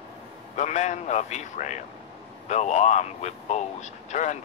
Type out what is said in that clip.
The men of Ephraim, though armed with bows, turned.